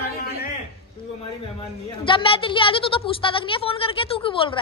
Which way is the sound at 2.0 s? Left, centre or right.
Centre.